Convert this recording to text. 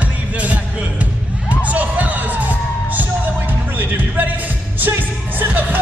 Believe they're that good. So fellas, show them what you can really do. You ready? Chase, set the